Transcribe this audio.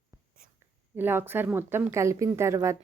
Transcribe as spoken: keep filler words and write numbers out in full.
ఇలా ఒకసారి మొత్తం కలిపిన తర్వాత.